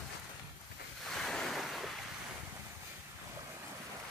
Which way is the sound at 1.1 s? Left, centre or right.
Centre.